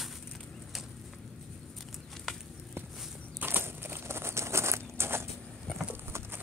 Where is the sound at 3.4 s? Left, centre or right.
Right.